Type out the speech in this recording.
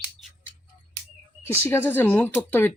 কৃষিকাজের যে মূল তথ্য।